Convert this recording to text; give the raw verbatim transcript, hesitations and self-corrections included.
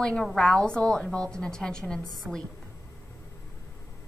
Arousal involved in attention and sleep.